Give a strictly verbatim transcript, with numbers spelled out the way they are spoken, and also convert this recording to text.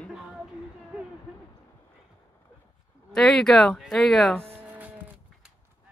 There you go. There you go.